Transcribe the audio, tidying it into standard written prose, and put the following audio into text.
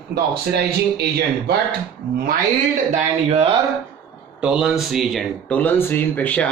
The oxidizing agent, but mild than your Tollens reagent. Tollens reagent पेक्षा.